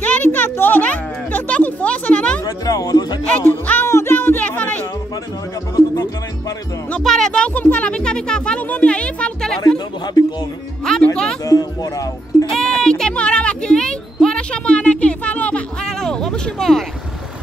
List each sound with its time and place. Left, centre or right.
0.0 s music: centre
2.4 s music: left
3.4 s music: left
7.0 s music: centre
10.9 s music: centre
11.4 s music: left
12.4 s music: centre